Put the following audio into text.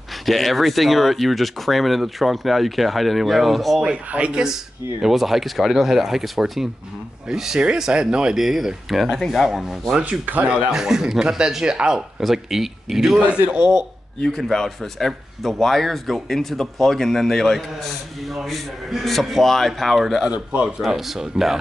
Yeah, everything you were just cramming in the trunk. Now you can't hide it anywhere else. Yeah, it was all Wait, like Hicas? Here. It was a Hicas car. I didn't know they had a Hicas 14. Mm-hmm. Are you serious? I had no idea either. Yeah. I think that one was. Why don't you cut it? No, that one wasn't. Cut that shit out. It was like eight. Because it all, you can vouch for this. The wires go into the plug and then they like supply power to other plugs, right? Oh, so No.